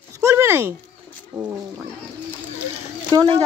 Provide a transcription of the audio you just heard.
School भी नहीं? ओ my God, क्यों नहीं?